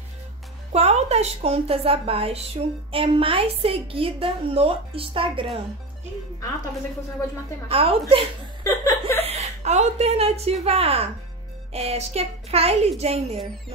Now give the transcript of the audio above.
Qual das contas abaixo é mais seguida no Instagram? Ah, talvez ele fosse um negócio de matemática. Alternativa A. Acho que é Kylie Jenner.